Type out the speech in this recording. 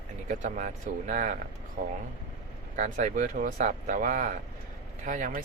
อันนี้ก็จะมาสู่หน้าของ การใส่เบอร์โทรศัพท์ แต่ว่า ถ้ายังไม่